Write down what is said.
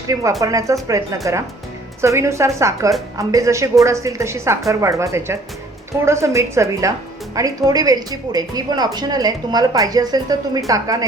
Cream वापरण्याचाच प्रयत्न करा. चवीनुसार साखर, आंबे जसे गोड असतील तशी साखर वाढवा त्याच्यात. थोडंसं मीठ चवीला आणि थोडी वेलची पुडे, ही पण ऑप्शनल आहे, तुम्हाला पाहिजे असेल तर तुम्ही टाका, नाही.